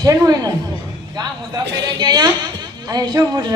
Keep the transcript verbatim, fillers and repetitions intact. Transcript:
શેનું એને? કાં મુદ્દા પહેરે ને અહીંયા? અહીં શું?